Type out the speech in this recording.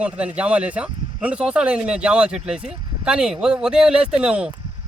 ఉంటుందని జామాలు వేసాం. 2 సంవత్సరాలు అయింది మేము జామాల చెట్లు వేసి. కానీ ఉదయం లేస్తే మేము